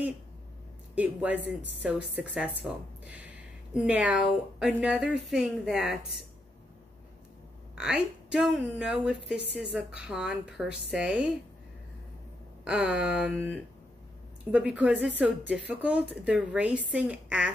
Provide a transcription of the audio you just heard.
It wasn't so successful. Now, another thing that I don't know if this is a con per se, but because it's so difficult, the racing